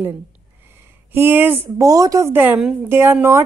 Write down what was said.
He is, both of them, they are not.